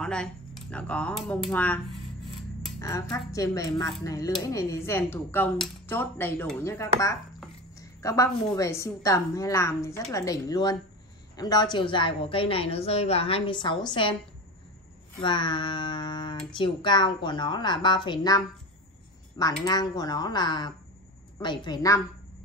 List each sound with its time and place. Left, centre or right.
0.0 s a woman's voice: centre
15.2 s speech: centre
19.6 s speech: centre